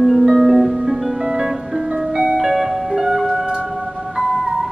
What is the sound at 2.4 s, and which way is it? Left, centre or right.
Music, centre.